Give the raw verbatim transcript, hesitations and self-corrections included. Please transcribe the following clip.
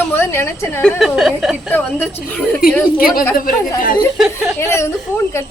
முதல் நினைச்சேன் நானு, உங்க கிட்ட வந்துருச்சு போல இருக்கு. ஏன்னா phone cut பண்ணாங்க. ஏன்னா இது வந்து ஃபோன் கட்.